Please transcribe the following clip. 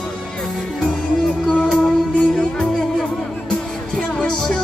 你讲你会疼我。